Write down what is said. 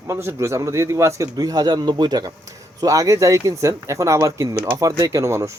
50-এর dress আমরা দিয়ে দিব আজকে 2090 টাকা। সো আগে যাই কিনছেন, এখন আবার কিনবেন। অফার দেয় কেন মানুষ?